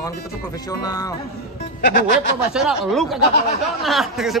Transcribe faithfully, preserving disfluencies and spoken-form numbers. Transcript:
Kawan kita tuh profesional. Gue profesional, lu kagak profesional.